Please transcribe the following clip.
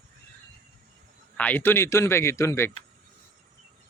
हा, इथून इथून फेक, इथून फेक.